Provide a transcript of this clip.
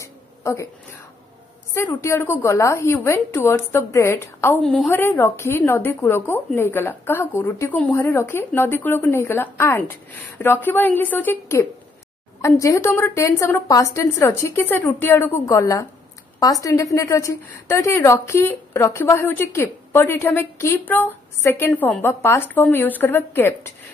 Okay, ସେ ରୁଟି ଆଡକୁ ଗଲା। He went towards the bread, ଆଉ ମୁହଁରେ ରଖି ନଦୀ କୂଳକୁ ନେଇଗଲା। କାହାକୁ? ରୁଟିକୁ ମୁହଁରେ ରଖି ନଦୀ କୂଳକୁ ନେଇଗଲା। ଆଣ୍ଡ ରଖିବା ଇଂଲିଶ ହଉଛି କିପ୍। ଆଣ୍ଡ ଯେହେତୁ ଆମର ଟେନ୍ସ ଆମର ପାଷ୍ଟ ଟେନ୍ସରେ ଅଛି କି ସେ ରୁଟି ଆଡକୁ ଗଲା, ପାଷ୍ଟ ଇନଡେଫିନେଟ ଅଛି, ତ ଏଠି ରଖିବା ହେଉଛି କିପ୍, ବଟ୍ ଏଠି ଆମେ କିପ୍ ର ସେକେଣ୍ଡ ଫର୍ମ ବା past form use କରିବା, କେପ୍ଟ।